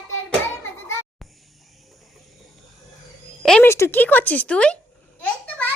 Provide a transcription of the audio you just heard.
এই মিষ্টু, কি করছিস তুই? এই তো।